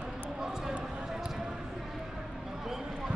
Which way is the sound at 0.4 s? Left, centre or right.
Centre.